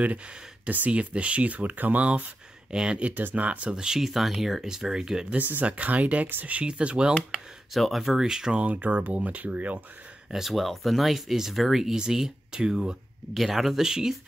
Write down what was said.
To see if the sheath would come off, and it does not, so the sheath on here is very good. This is a Kydex sheath as well, so a very strong, durable material as well. The knife is very easy to get out of the sheath.